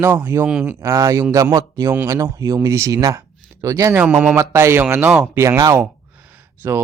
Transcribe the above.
Yung gamot, yung medisina. So diyan yung mamamatay yung piyangaw. So